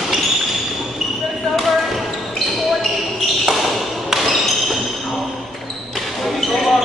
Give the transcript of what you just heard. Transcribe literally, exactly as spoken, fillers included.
Service over. Fourteen.